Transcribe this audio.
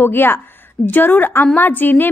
हो गया। जरूर अम्मा जी ने।